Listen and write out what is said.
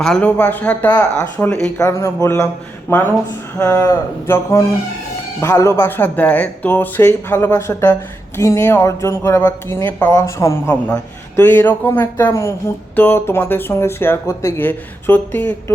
ভালোবাসাটা আসল এই কারণে বললাম, মানুষ যখন ভালোবাসা দেয় তো সেই ভালোবাসাটা কিনে অর্জন করা বা কিনে পাওয়া সম্ভব নয়। তো এরকম একটা মুহূর্ত তোমাদের সঙ্গে শেয়ার করতে গিয়ে সত্যি একটু।